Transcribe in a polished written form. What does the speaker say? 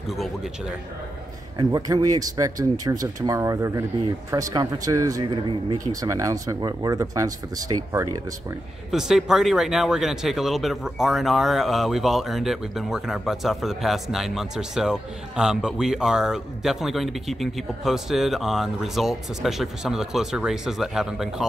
Google will get you there. And what can we expect in terms of tomorrow? Are there going to be press conferences? Are you going to be making some announcement? What are the plans for the state party at this point? For the state party right now, we're going to take a little bit of R&R. We've all earned it. We've been working our butts off for the past 9 months or so. But we are definitely going to be keeping people posted on the results, especially for some of the closer races that haven't been called.